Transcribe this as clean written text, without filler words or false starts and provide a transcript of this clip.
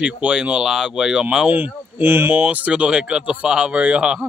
Ficou aí no lago aí, ó. Mais um monstro do Recanto Fávero aí, ó.